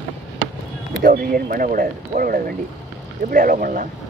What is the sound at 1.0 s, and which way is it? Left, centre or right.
Speech, right.